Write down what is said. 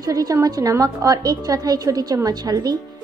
छोटी चम्मच नमक और 1/4 छोटी चम्मच हल्दी।